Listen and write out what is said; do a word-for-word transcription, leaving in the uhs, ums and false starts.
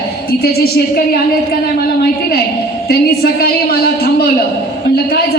इथे जे शेतकरी आलेत का नाही मला माहिती नाही. त्यांनी सकाळी मला थांबवलं. म्हटलं काय झालं?